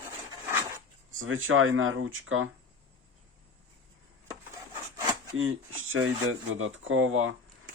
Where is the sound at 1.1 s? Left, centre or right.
Right.